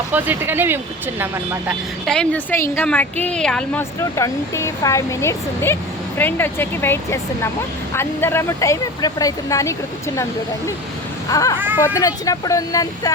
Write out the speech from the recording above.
ఆపోజిట్గానే మేము కూర్చున్నాం అనమాట. టైం చూస్తే ఇంకా మాకి ఆల్మోస్ట్ 25 మినిట్స్ ఉంది. ఫ్రెండ్ వచ్చేకి వెయిట్ చేస్తున్నాము అందరము. టైం ఎప్పుడెప్పుడు అవుతుందా అని ఇక్కడ కూర్చున్నాం చూడండి. పొద్దున వచ్చినప్పుడు ఉన్నంత.